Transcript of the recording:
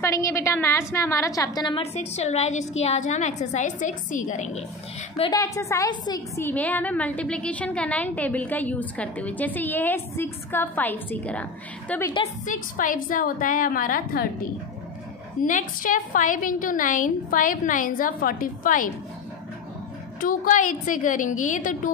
पढ़ेंगे बेटा मैथ्स में हमारा चैप्टर नंबर 6 चल रहा है, जिसकी आज हम एक्सरसाइज 6C करेंगे। बेटा एक्सरसाइज 6C में हमें मल्टीप्लिकेशन करना है इन टेबल का यूज़ करते हुए। जैसे ये है 6 का 5 से करा तो बेटा 6 5 सा होता है हमारा 30। नेक्स्ट है 5 into 9, 5 9 ज़ा 45। 2 का 8 से करेंगे तो 2।